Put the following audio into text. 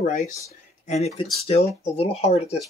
Rice, and if it's still a little hard at this